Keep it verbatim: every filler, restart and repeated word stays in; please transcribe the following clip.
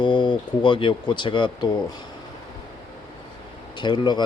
고각이었고 제가 또 게을러.